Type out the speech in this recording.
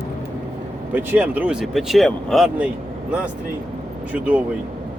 Печем, друзі, печем. Гарний настрій, чудовий.